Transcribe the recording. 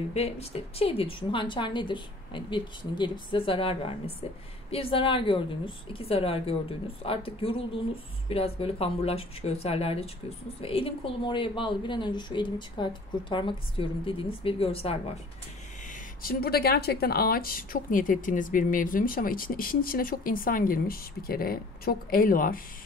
Ve işte şey diye düşünün, hançer nedir? Yani bir kişinin gelip size zarar vermesi. Bir zarar gördünüz, iki zarar gördünüz, artık yorulduğunuz, biraz böyle kamburlaşmış görsellerde çıkıyorsunuz ve elim kolum oraya bağlı, bir an önce şu elimi çıkartıp kurtarmak istiyorum dediğiniz bir görsel var. Şimdi burada gerçekten ağaç çok niyet ettiğiniz bir mevzuymuş ama işin içine çok insan girmiş bir kere. Çok el var.